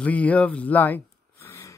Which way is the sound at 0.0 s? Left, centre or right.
Centre.